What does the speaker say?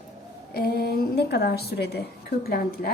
Ne kadar sürede köklendiler?